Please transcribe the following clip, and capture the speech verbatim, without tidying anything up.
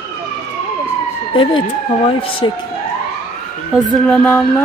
Evet, havai fişek. Hazırlananlar.